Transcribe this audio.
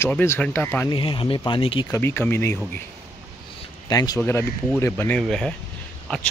24 घंटा पानी है, हमें पानी की कभी कमी नहीं होगी। टैंक्स वगैरह भी पूरे बने हुए हैं। अच्छा।